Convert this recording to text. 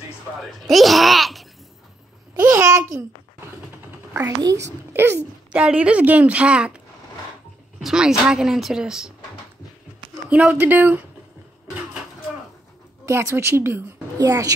They hack. They hacking. Alright, Daddy, this game's hack. Somebody's hacking into this. You know what to do? That's what you do. Yeah.